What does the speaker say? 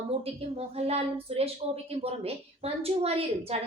മമ്മൂട്ടിക്കും മോഹൻലാലിനും സുരേഷ് ഗോപിക്കും പുറമെ മഞ്ജു വാര്യരും ചടങ്ങിൽ.